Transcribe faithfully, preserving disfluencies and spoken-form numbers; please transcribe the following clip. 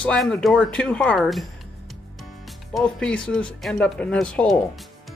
Slam the door too hard, both pieces end up in this hole.